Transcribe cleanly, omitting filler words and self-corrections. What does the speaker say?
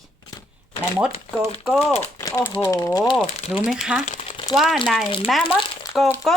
แม่มดโกโก้ โอ้โห รู้ไหมคะ ว่าในแม่มดโกโก้